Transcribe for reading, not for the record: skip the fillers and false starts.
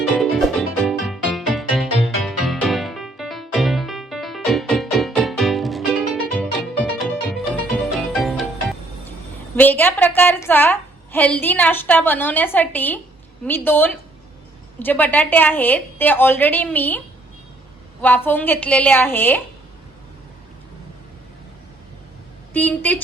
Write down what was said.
वेगळ्या प्रकारचा हेल्दी नाश्ता बनवण्यासाठी मी 2 जे बटाटे आहेत ते ऑलरेडी मी वाफवून घेतलेले आहे. 3 ते